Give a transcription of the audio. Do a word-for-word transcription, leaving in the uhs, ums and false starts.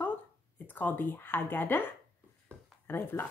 It's called the Haggadah. And I have lots.